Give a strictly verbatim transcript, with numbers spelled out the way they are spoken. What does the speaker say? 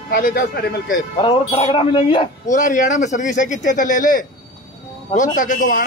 खा ले जाओ सारे मिलके। और और खड़ा खड़ा मिलेंगे। पूरा हरियाणा में सर्विस है, कितने तो ले ले। रोहतक, गोहाना।